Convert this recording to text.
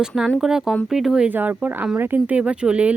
স্নান করা কমপ্লিট হয়ে যাওয়ার পর আমরা কিন্তু এবার চলে এলাম।